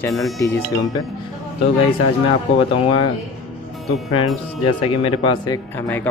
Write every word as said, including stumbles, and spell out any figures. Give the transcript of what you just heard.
Channel T G Shivam पे। तो guys आज मैं आपको बताऊंगा, तो फ्रेंड्स जैसा कि मेरे पास एक एम आई का।